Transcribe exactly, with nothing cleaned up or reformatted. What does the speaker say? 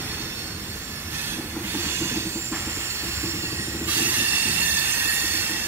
(no speech)